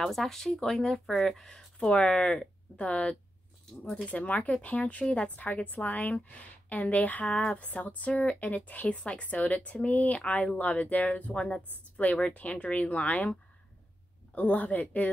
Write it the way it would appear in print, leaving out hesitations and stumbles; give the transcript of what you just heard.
I was actually going there for the, what is it, Market Pantry, that's Target's line, and they have seltzer and it tastes like soda to me. I love it. There's one that's flavored tangerine lime. Love it. It